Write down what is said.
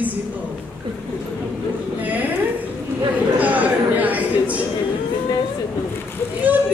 You up. Eh? All right. You.